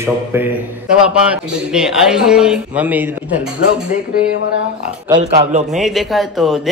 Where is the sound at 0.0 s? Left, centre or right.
Centre.